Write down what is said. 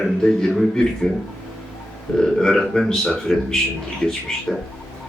Evimde 21 gün öğretmen misafir etmişimdir geçmişte.